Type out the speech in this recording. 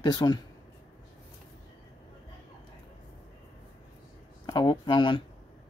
This one. Oh, wrong one.